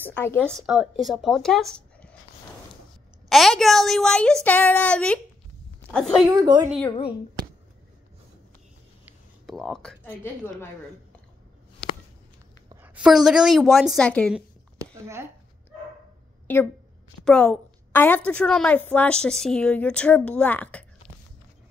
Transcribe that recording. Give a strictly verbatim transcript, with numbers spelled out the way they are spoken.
I guess uh, is a podcast. Hey, girlie, why you staring at me? I thought you were going to your room. Block. I did go to my room. For literally one second. Okay. You're, bro, I have to turn on my flash to see you. You're turned black.